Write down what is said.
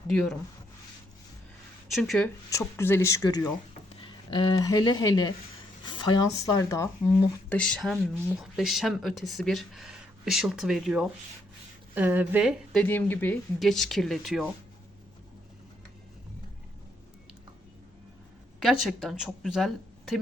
Diyorum. Çünkü çok güzel iş görüyor. Hele hele fayanslarda muhteşem, muhteşem ötesi bir ışıltı veriyor. Ve dediğim gibi geç kirletiyor. Gerçekten çok güzel.